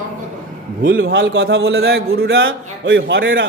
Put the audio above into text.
ভুল ভাল কথা বলে দেয় গুরুরা। ওই হরে।